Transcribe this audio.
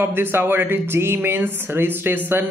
Of this hour, that is JEE Mains registration.